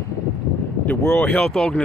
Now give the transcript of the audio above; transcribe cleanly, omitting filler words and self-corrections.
The World Health Organization.